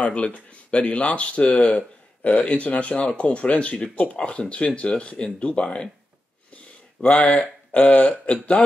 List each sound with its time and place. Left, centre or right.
0.0 s speech: left
7.0 s speech: left